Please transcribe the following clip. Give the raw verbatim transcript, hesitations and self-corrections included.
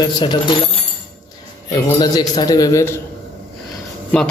Set up দিলাম। এই Honda G x thirty ফাইভের।